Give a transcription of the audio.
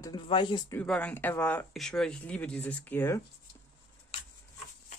Den weichesten Übergang ever. Ich schwöre, ich liebe dieses Gel.